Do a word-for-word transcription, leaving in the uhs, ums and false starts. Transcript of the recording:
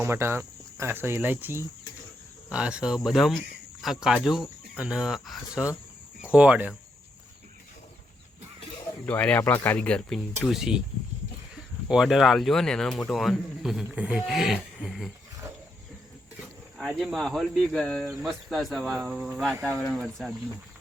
માટે આ છે ઇલાયચી, આ છે બદામ, આ કાજુ અને આ છે ખોડ. તો અરે આપણા કારીગર પિન્ટુ સી, ઓર્ડર આલજો ને એનો મોટો ઓન. આજે માહોલ બી ગ- મસ્ત છે, વા- વાતાવરણ વરસાદનું.